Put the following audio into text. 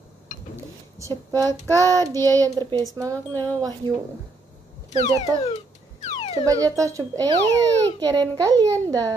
Siapakah dia yang terpilih? Mama aku memang Wahyu. Coba jatuh. Coba jatuh, coba. Keren kalian dah.